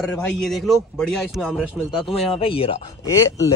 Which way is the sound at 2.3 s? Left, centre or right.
Centre.